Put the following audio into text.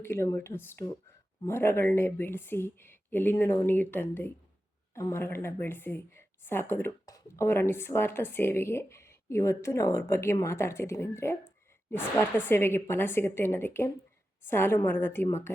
ಕಿಲೋಮೀಟ್ರಷ್ಟು ಮರಗಳನ್ನೇ ಬೆಳೆಸಿ, ಎಲ್ಲಿಂದನೋ ನೀರು ತಂದು ಆ ಮರಗಳನ್ನ ಬೆಳೆಸಿ ಸಾಕಿದ್ರು. ಅವರ ನಿಸ್ವಾರ್ಥ ಸೇವೆಗೆ ಇವತ್ತು ನಾವು ಅವ್ರ ಬಗ್ಗೆ ಮಾತಾಡ್ತಿದ್ದೀವಿ ಅಂದರೆ, ನಿಸ್ವಾರ್ಥ ಸೇವೆಗೆ ಫಲ ಸಿಗುತ್ತೆ ಅನ್ನೋದಕ್ಕೆ ಸಾಲು ಮರದ ತಿಮ್ಮಕ್ಕ.